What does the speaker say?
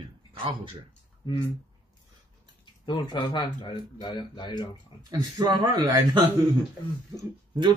嘎好吃。嗯，等我吃完饭来一张尝尝。吃完饭来呢，你就。